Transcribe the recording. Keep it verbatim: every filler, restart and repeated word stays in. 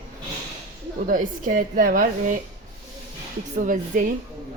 Burada iskeletler var ve Pixel ve Zeyn.